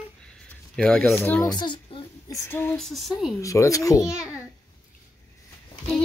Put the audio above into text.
Yeah, I got another one. It still looks the same. So that's cool. Yeah.